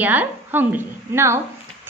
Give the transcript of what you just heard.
Are hungry. Now.